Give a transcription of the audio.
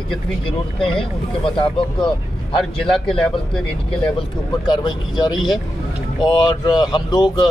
जितनी ज़रूरतें हैं उनके मुताबिक हर जिला के लेवल पे, रेंज के लेवल के ऊपर कार्रवाई की जा रही है और हम लोग।